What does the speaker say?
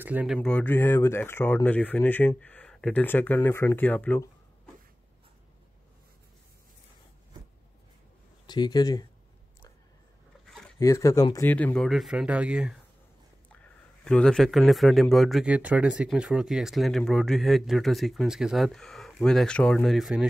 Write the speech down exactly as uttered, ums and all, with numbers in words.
Excellent embroidery है with extraordinary finishing. Detail check कर लें फ्रंट की आप लोग, ठीक है जी। ये इसका complete embroidered front आ गया है। Close up check कर लें फ्रंट एम्ब्रॉयडरी के। Thread and sequence work की एक्सलेंट एम्ब्रॉयडरी है ग्लिटर सीक्वेंस के साथ with extraordinary finish.